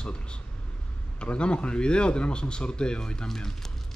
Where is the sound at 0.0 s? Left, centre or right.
Left.